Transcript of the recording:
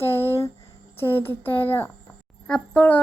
ചെയ്തു തരാം. അപ്പോൾ.